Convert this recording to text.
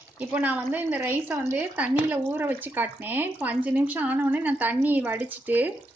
இப்போ நான் வந்து இந்த ரைஸை வந்து தண்ணியில் ஊற வச்சு காட்டினேன். இப்போ 5 நிமிஷம் ஆனவுடனே நான் தண்ணியை வடிச்சிட்டு.